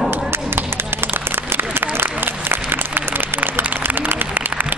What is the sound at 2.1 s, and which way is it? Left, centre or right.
Applause, right.